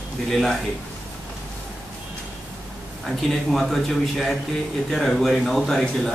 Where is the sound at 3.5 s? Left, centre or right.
Centre.